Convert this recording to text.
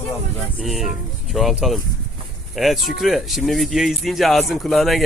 İyi, çoğaltalım. Evet Şükrü, şimdi videoyu izleyince ağzın kulağına.